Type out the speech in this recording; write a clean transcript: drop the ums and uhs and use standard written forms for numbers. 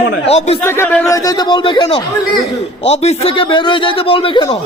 Office থেকে বের হয়ে যাইতে বলবে কেন? অফিস থেকে বের হয়ে যাইতে বলবে কেন?